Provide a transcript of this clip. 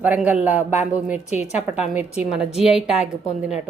Warangal bamboo మిర్చి, చపటా మిర్చి, మన GI tag పొందినటువంటి.